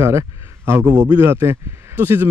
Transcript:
घर है, आपको वो भी दिखाते हैं। तुसी।